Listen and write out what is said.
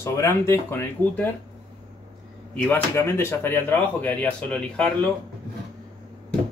Sobrantes con el cúter y básicamente ya estaría el trabajo, quedaría solo lijarlo.